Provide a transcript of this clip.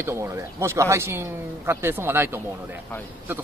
と思うので、もしくは配信買って損はないと思うので、はい。ちょっと。